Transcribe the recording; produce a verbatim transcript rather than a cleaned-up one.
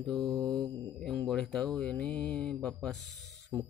Untuk yang boleh tahu ini papas.